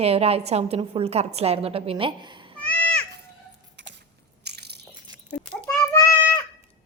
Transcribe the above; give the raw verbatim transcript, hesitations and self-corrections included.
ഒരാഴ്ച ആകുമ്പത്തിനും ഫുൾ കരച്ചിലായിരുന്നു കേട്ടോ. പിന്നെ.